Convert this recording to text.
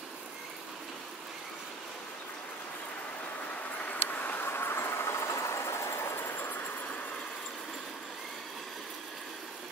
(no speech)